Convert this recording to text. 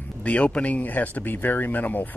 The opening has to be very minimal.